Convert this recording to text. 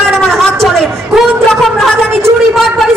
আমার হাত চলে, খুন, জখম, রাহাজানি, চুরি, বাটপারি।